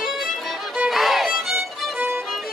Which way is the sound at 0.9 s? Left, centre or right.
Centre.